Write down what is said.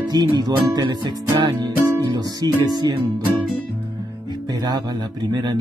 Tímido ante les extrañes y lo sigue siendo. Esperaba la primera.